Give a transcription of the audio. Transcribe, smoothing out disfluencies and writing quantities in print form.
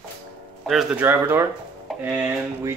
There's the driver door, and we